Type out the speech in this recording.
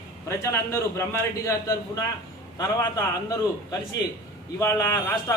ప్రజలందరూ బ్రహ్మారెడ్డి గారి తరఫున తర్వాత అందరూ కలిసి ఇవాళ రాష్ట్ర.